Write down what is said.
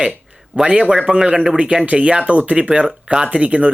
വലിയ കുഴപ്പങ്ങൾ കണ്ടുപിടിക്കാൻ ചെയ്യാത്ത ഒത്തിരി പേർ കാത്തിരിക്കുന്ന ഒരു